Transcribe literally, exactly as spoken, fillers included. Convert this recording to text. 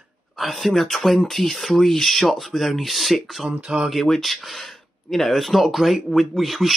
I think we had twenty-three shots with only six on target, which, you know, it's not great. We, we, we